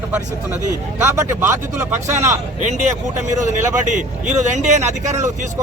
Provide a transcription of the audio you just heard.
పరిస్థితి ఉన్నది. కాబట్టి బాధితుల పక్షాన ఎన్డీఏ కూటమి ఈరోజు నిలబడి ఈరోజు ఎన్డీఏని అధికారంలోకి.